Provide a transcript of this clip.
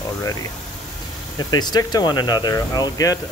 Already. If they stick to one another, I'll get